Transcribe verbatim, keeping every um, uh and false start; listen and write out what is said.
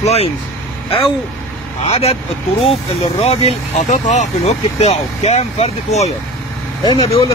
Lines أو عدد الطروف اللي الراجل حاططها في ال hook بتاعه، كام فردة wire. هنا بيقول لي.